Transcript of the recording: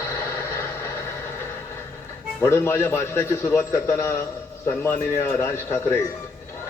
म्हणून माझ्या भाषणाची सुरुवात करताना सन्माननीय राज ठाकरे.